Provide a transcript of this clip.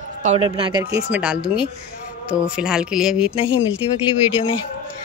Powder बना करके इसमें डाल दूँगी। तो फ़िलहाल के लिए अभी इतना ही, मिलती हूँ अगली वीडियो में।